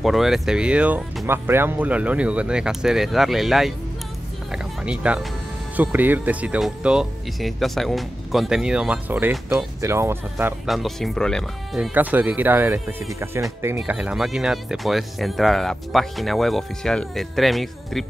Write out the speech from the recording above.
Por ver este video. Sin más preámbulos, lo único que tenés que hacer es darle like a la campanita, suscribirte si te gustó y si necesitas algún contenido más sobre esto, te lo vamos a estar dando sin problema. En caso de que quieras ver especificaciones técnicas de la máquina, te podés entrar a la página web oficial de Tremix,